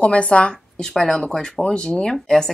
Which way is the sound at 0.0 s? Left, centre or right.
Left.